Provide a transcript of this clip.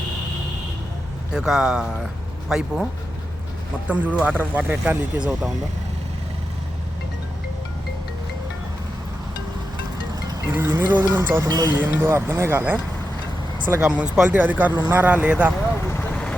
ఈ యొక్క పైపు మొత్తం చూడు, వాటర్ ఎట్లా లీకేజ్ అవుతా ఉందో. ఇది ఎన్ని రోజుల నుంచి అవుతుందో ఏందో అర్థమే కాలే. అసలు ఆ మున్సిపాలిటీ అధికారులు ఉన్నారా లేదా?